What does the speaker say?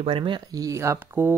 बारे में। ये आपको।